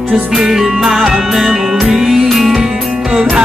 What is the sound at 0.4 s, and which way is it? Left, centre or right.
Music, centre.